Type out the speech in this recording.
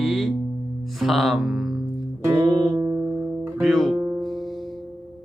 2, 3, 5, 6.